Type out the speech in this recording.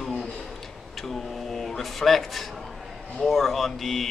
To reflect more on the